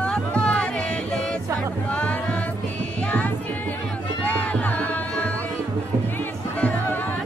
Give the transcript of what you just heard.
करेले छठ।